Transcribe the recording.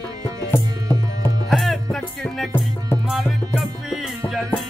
है तक नकी मल कपी जली।